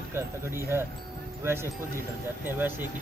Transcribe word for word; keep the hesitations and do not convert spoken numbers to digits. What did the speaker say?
है, तगड़ी है, वैसे खुद ही ढल जाते हैं, वैसे।